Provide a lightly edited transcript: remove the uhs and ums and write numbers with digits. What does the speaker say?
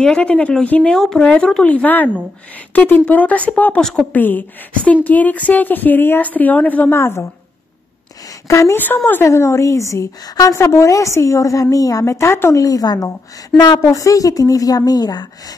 Για την εκλογή νέου Προέδρου του Λιβάνου και την πρόταση που αποσκοπεί στην κήρυξη εκεχηρίας 3 εβδομάδων. Κανείς όμως δεν γνωρίζει αν θα μπορέσει η Ιορδανία μετά τον Λίβανο να αποφύγει την ίδια μοίρα.